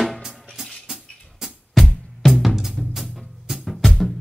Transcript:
(no speech)